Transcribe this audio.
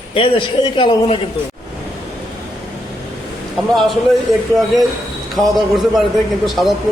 এই যে সেই কালো ভুনা কিন্তু। আমরা আসলে একটু আগে খাওয়া দাওয়া করছি বাড়িতে, কিন্তু সাদাতপুর।